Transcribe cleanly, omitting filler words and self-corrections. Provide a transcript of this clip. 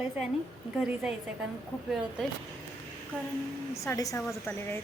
आणि घरी जायचं आहे, कारण खूप वेळ होतो आहे, कारण 6:30 वाजत आलेले आहेत.